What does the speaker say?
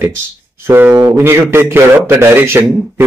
So we need to take care of the direction.